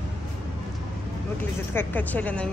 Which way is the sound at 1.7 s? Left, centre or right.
Centre.